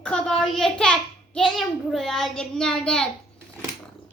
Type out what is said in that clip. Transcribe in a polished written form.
Kadar yeter. Gelin buraya annem nereden?